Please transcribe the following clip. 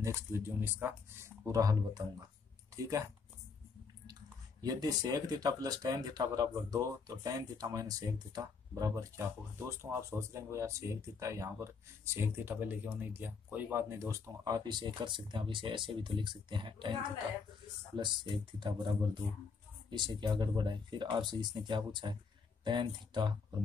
Next video में इसका पूरा हल बताऊंगा, ठीक है। यदि sec theta plus tan theta बराबर 2 तो tan theta minus sec theta बराबर क्या होगा। दोस्तों आप सोच रहे होंगे यार सेक थीटा यहाँ पर सेक थीटा पहले क्यों नहीं दिया। कोई बात नहीं दोस्तों, आप इसे कर सकते हैं, आप इसे ऐसे भी तो लिख सकते हैं tan theta plus sec theta बराबर 2। इसे क्या गड़बड़ है। फिर आपसे इसने क्या पूछा है, टेन थीटा और।